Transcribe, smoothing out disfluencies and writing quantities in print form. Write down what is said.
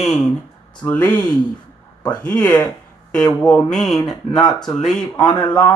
Mean to leave, but here it will mean not to leave on a long.